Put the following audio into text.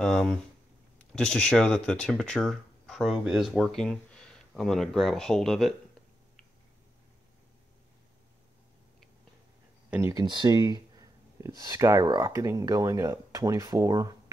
Just to show that the temperature probe is working, I'm going to grab a hold of it. And you can see it's skyrocketing, going up 24,